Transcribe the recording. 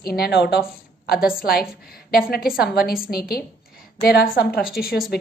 In and out of others' life. Definitely someone is sneaky. There are some trust issues.